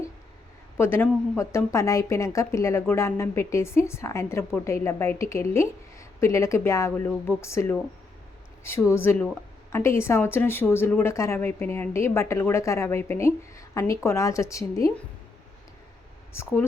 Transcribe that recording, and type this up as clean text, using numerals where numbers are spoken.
పొద్దున మొత్తం పని అయిపోయినాక పిల్లలకు కూడా అన్నం పెట్టేసి సాయంత్రం పూట ఇలా బయటికి వెళ్ళి పిల్లలకి బ్యాగులు, బుక్సులు, షూజులు, అంటే ఈ సంవత్సరం షూజులు కూడా ఖరాబ్ అయిపోయినాయి అండి, బట్టలు కూడా ఖరాబ్ అయిపోయినాయి, అన్నీ కొనాల్సి వచ్చింది. స్కూల్.